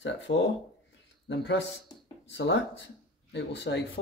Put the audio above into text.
Set 4, then press select. It will say